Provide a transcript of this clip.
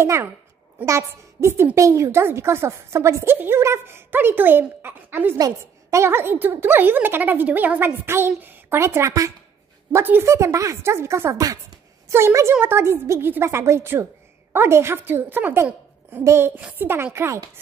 Now that this thing pain you just because of somebody's, if you would have turned it to a amusement, then tomorrow you even make another video where your husband is tying correct wrapper, but you felt embarrassed just because of that. So imagine what all these big YouTubers are going through. All they have to, some of them, they sit down and cry.